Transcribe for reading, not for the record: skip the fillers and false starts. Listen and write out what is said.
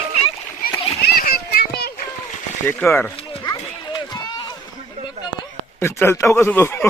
शेखर चलता कसं तो.